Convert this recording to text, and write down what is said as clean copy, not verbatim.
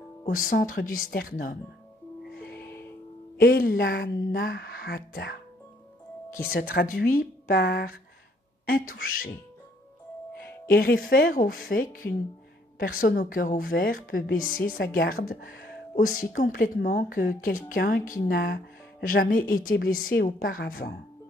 au centre du sternum. Elanahata, qui se traduit par intouché et réfère au fait qu'une personne au cœur ouvert peut baisser sa garde aussi complètement que quelqu'un qui n'a jamais été blessé auparavant.